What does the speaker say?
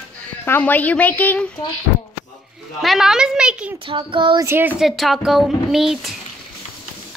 Mom, what are you making? Tacos. My mom is making tacos. Here's the taco meat.